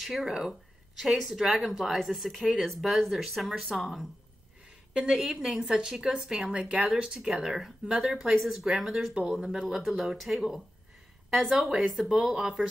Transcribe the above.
Chiro chase dragonflies as cicadas buzz their summer song. In the evening, Sachiko's family gathers together. Mother places grandmother's bowl in the middle of the low table. As always, the bowl offers